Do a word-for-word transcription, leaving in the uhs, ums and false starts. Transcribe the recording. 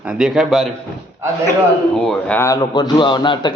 આ દેખાય બારી. આ દરવાજો. હોય, આ લોકો શું આવા નાટક.